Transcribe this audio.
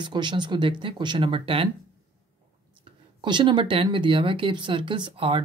इस क्वेश्चन को देखते हैं। Question number 10। Question number 10 में दिया हुआ है कि if circles are